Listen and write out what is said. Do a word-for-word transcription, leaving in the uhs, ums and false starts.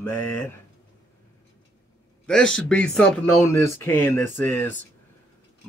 Man. There should be something on this can that says,